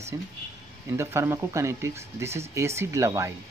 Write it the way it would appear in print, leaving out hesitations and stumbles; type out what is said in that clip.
In the pharmacokinetics, this is acid labile.